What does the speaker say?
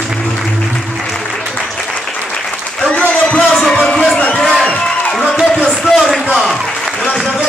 E un grande applauso per questa che è una coppia storica della Sardegna.